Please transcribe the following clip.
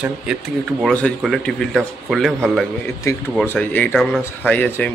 এর থেকে একটু বড় সাইজ করলে টিপিলটা করলে ভালো লাগবে। এর থেকে একটু বড় সাইজ, এইটা আপনার সাইজ আছে আমি।